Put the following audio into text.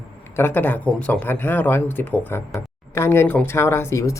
กรกฎาคม 2566 ครับ การเงินของชาวราศีพฤษ